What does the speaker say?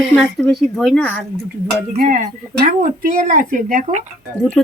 মাছ তো বেশি ধোই না, আর দুটো ধোয়া দিই। হ্যাঁ না গো, তেল আছে দেখো। দুটো।